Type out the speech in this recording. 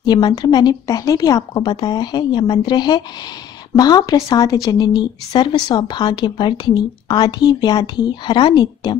ये मंत्र मैंने पहले भी आपको बताया है। यह मंत्र है महाप्रसाद जननी सर्व सौभाग्य वर्धिनी आधि व्याधि हरा नित्यम।